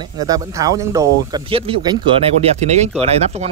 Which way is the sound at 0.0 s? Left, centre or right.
Centre.